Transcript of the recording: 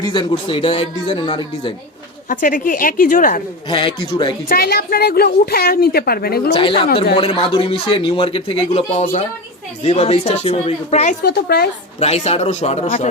Design করছে, এটা এক ডিজাইন আর আরেক ডিজাইন। আচ্ছা, এটা কি একই জোড়ার? হ্যাঁ, একই জোড়া, একই জোড়া। চাইলে আপনারা এগুলো উঠায় নিতে পারবেন, এগুলো উঠানো চাইলে আপনার যায়। মনের মাধুরী মিশিয়ে নিউ মার্কেট থেকে এগুলো পাওয়া যায়, যেভাবে ইচ্ছা সেভাবেই করতে। প্রাইস কত? প্রাইস? প্রাইস 1800, 1800।